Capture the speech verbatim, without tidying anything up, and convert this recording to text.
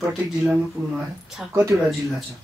प्रत्येक जिल्लामा पुग्नु भयो? छ। कतिवटा जिल्ला छ?